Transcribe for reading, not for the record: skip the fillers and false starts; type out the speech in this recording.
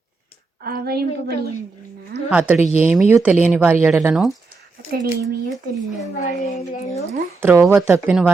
ఆవరింపబడి ఉండిన అతడు ఏమీయూ తెలియని వారి ఎడలను, అతడు ఏమీయో తెలియని వారి త్రోవ తప్పిన.